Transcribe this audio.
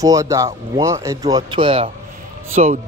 4.1, Android 12. So